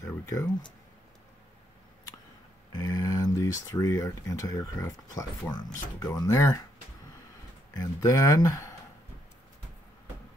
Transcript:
There we go. And these three anti-aircraft platforms will go in there. And then